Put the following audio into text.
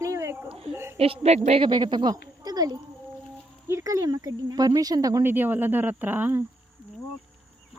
ಎಷ್ಟು ಬೇಕು? ಬೇಗ ಬೇಗ ತಗೋ. ತಗೊಳ್ಳಿ, ಇಟ್ಕೊಳ್ಳಿ ಅಮ್ಮ ಕಡ್ಡಿನ. ಪರ್ಮಿಷನ್ ತಗೊಂಡಿದ್ಯಾ ಹೊಲದವ್ರ ಹತ್ರ? ಓ.